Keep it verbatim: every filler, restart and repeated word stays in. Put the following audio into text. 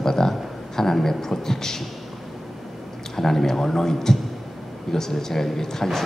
보다 하나님의 protection, 하나님의 anointing, 이것을 제가 이게 탈.